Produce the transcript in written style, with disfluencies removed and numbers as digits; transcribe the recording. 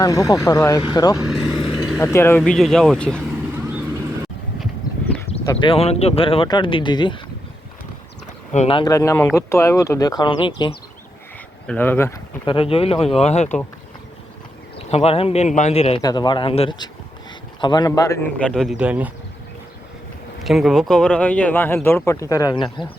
ભૂકો ફરવા એક ફેરો, અત્યારે હવે બીજો જાવો છે. તો બે હું જો ઘરે વટાડી દીધી હતી. નાગરાજનામાં ગોતતો આવ્યો તો દેખાણો નહીં ક્યાંય, એટલે હવે ઘરે જોઈ લઉં, જો હે તો. સવારે હે ને બેન બાંધી રાખ્યા હતા વાળા અંદર જ, સવારના બહાર જ નથી કાઢવા દીધા એને, કેમ કે ભૂકો વરો આવી જાય, વાહે દોડપટ્ટી કરાવી નાખે.